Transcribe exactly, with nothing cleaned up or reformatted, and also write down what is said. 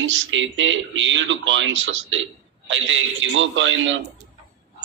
అయితే ఏడు కాయిన్స్ వస్తాయి. అయితే కిబో కాయిన్.